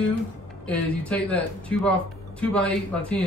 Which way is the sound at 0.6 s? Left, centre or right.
Centre.